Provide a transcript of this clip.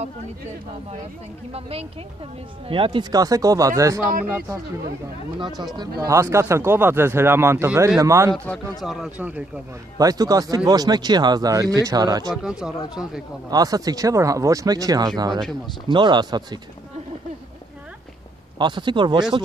Ունի ձեր համար, ասենք, հիմա մենք ենք, թե մյուսները։ Մի հատ ինձ կասեք ով ա ձեզ։ Հիմա մնացածն էլ են գալու, մնացածն էլ գալու։ Հասկացանք, ով ա ձեզ հրաման տվել նման լրատվական ծառայության ղեկավարը։ Բայց դուք ասացիք ոչ մեկ չի հանձնարարել քիչ առաջ։ Լրատվական ծառայության ղեկավարը։ Ասացիք չէ, որ ոչ մեկ չի հանձնարարել։ Նոր ասացիք։ Ասացիք, որ ոչ ոք։